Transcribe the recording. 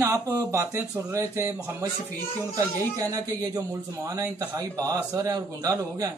आप बातें सुन रहे थे मोहम्मद शफीक की, उनका यही कहना कि ये जो मुलजमान है इंतहाई बाअसर है और गुंडा लोग हैं।